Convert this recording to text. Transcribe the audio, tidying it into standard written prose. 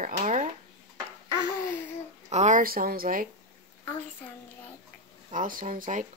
R? R sounds like? R sounds like. R sounds like.